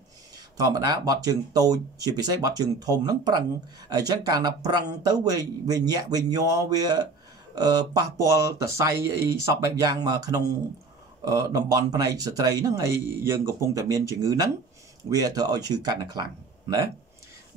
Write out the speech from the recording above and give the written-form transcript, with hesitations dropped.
ធម្មតាបត់ជើងតូច ជាពិសេសបត់ជើងធំហ្នឹងប្រឹង អញ្ចឹងកាលណាប្រឹងទៅ វាញាក់ វាញ័រ វាប៉ះពាល់តសៃអីសពបែបយ៉ាងមកក្នុងតំបន់ផ្នែកស្ត្រីហ្នឹង ហើយយើងកំពុងតែមានជំងឺហ្នឹង វាធ្វើឲ្យឈឺកាន់តែខ្លាំងណា។